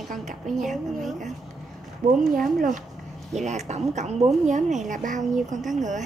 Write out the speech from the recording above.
Con cặp với nhau con mấy con? 4 nhóm luôn. Vậy là tổng cộng 4 nhóm này là bao nhiêu con cá ngựa?